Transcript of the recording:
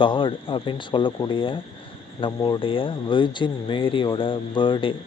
God அப்படின்னு சொல்லக்கூடிய நம்மளுடைய வெர்ஜின் மேரியோட பர்த்டே.